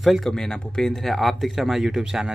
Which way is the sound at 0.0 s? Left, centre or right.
Centre.